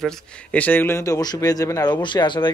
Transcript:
এই শাড়িগুলো কিন্তু অবশ্যই পেয়ে যাবেন। আর অবশ্যই আসার আগে।